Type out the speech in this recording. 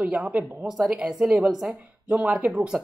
तो यहाँ पे बहुत सारे ऐसे लेवल्स हैं जो मार्केट रुक सकता।